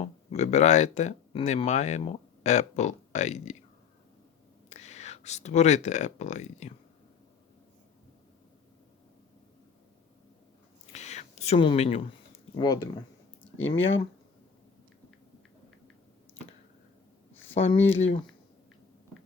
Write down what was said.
Вибираєте "Не маємо Apple ID". Створити Apple ID. В цьому меню вводимо ім'я, фамілію.